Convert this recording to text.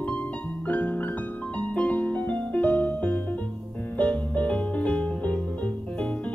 (no speech)